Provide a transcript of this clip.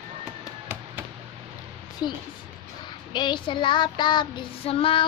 There's a laptop, this is a mouse.